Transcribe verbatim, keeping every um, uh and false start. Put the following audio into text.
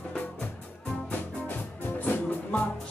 Too much.